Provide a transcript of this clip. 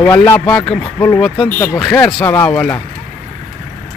او الله پاک هم خپل وطن ته په خیر سره راوله.